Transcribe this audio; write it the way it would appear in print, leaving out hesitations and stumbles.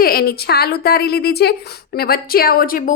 એની છાલ ઉતારી લીધી છે અને વચ્ચે આવો જે બહુ